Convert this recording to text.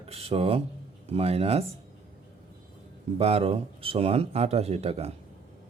100 minus 12 সমান 88 টাকা।